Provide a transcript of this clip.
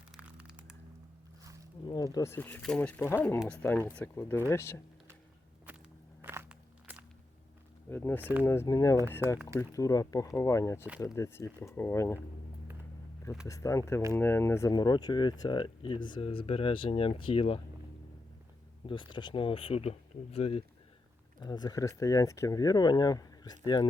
Ну, досить в якомусь поганому стані це кладовище. Видно, сильно змінилася культура поховання чи традиції поховання. Протестанти, вони не заморочуються із збереженням тіла до страшного суду. Тут за християнським віруванням християни.